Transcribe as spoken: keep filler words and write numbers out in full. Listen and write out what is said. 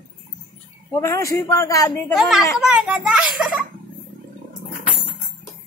ওখানে শুয়ে পড় গা দিয়ে।